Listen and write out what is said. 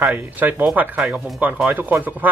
ไชโป๊ผัดไข่ของผมก่อนขอให้ทุกคนสุขภาพ